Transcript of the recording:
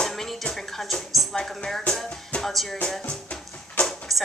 In many different countries, like America, Algeria, etc.